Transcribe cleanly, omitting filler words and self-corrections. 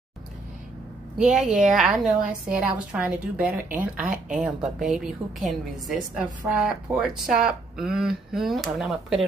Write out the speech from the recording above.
Yeah, I know I said I was trying to do better, and I am. But baby, who can resist a fried pork chop? And I'm going to put it